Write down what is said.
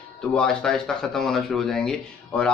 तो वो आहिस्ता आहिस्ता ख़त्म होना शुरू हो जाएंगे और।